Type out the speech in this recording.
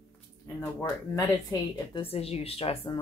And the word meditate, if this is you stressing.